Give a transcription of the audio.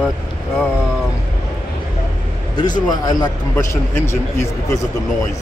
But the reason why I like combustion engine is because of the noise.